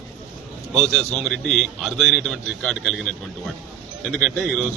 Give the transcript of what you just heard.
బహుశా సోమిరెడ్డి అరుదైనటువంటి రికార్డు కలిగినటువంటి వాడు. ఎందుకంటే ఈరోజు.